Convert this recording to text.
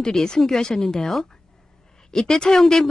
들이 순교하셨는데요. 이때 처형된